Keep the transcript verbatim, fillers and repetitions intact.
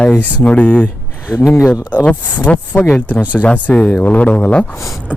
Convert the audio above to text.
Guys ನೋಡಿ, ನಿಮಗೆ rough rough ಆಗಿ ಹೇಳ್ತೀನಿ ಅಷ್ಟೇ, ಜಾಸ್ತಿ ಒಳಗಡೆ ಹೋಗಲ್ಲ.